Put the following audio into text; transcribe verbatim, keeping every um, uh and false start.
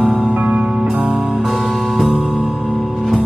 (no speech)